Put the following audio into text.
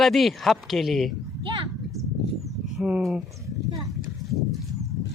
दी हप के लिए. क्या? हम्म.